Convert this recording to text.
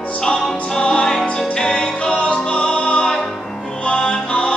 Sometimes a day goes by when